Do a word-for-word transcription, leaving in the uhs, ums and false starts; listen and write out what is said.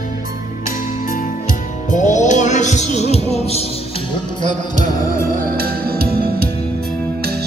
볼 수 없을 것 같아.